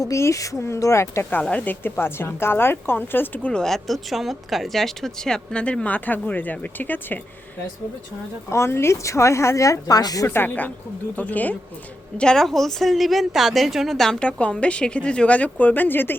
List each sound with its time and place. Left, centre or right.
0.1 s speech: left
1.3 s speech: left
1.8 s a woman's voice: left
3.5 s speech: centre
3.8 s speech: centre
5.6 s speech: left
8.4 s a woman's voice: left
10.2 s a woman's voice: left
11.2 s speech: left
12.1 s speech: centre
13.9 s speech: centre
14.2 s speech: left